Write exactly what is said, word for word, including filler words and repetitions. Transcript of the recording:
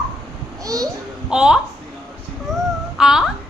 অ, আ।